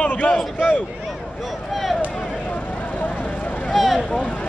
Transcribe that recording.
Jo, jo.